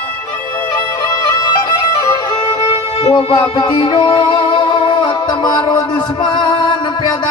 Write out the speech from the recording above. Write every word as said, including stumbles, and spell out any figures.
ઓ બાપજીનો તમારો દુશ્મન પેદા.